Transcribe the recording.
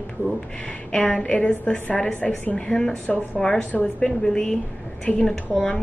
Poop, and it is the saddest I've seen him so far. So it's been really taking a toll on me.